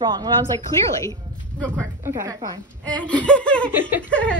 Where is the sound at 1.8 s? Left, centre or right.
Centre.